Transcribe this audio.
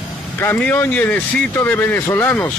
Camión llenecito de venezolanos.